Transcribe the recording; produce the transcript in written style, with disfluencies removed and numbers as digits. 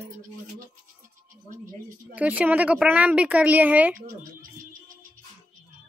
तुलसी माता को प्रणाम भी कर लिया है।